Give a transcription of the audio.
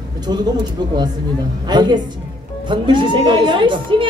저도 너무 기쁠 것 같습니다. 알겠습니다. 반드시 제가 성공하겠습니다. 열심히.